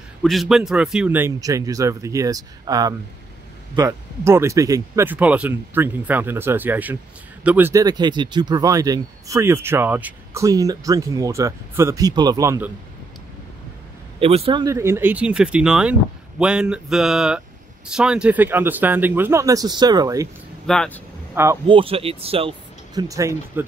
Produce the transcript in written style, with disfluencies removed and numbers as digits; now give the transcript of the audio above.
Which went through a few name changes over the years, but broadly speaking, Metropolitan Drinking Fountain Association, that was dedicated to providing free of charge clean drinking water for the people of London. It was founded in 1859 when the scientific understanding was not necessarily that water itself contained the